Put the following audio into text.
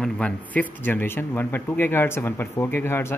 1 fifth generation, 1.2 gigahertz से 1.4 gigahertz.